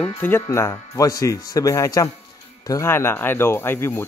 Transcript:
Thứ nhất là Voice CB200, thứ hai là Idol IV.